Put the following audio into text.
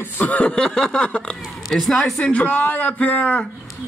It's nice and dry up here.